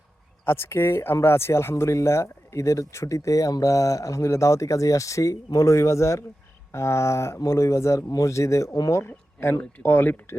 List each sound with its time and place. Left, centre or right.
0.4 s speech: left
9.8 s speech: left